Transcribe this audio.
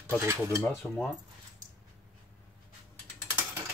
Pas de retour de masse au moins.